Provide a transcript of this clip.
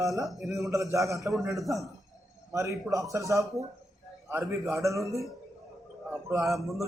8 గుంటల జాగా అట్లా కూడా నిండుతాను. మరి ఇప్పుడు అఫ్సర్ సాబ్కు ఆర్మీ గార్డెన్ ఉంది. అప్పుడు ముందు.